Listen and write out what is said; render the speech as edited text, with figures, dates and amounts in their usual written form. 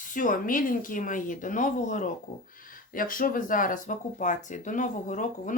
Все, миленькі мої, до Нового року. Якщо ви зараз в окупації, до Нового року воно.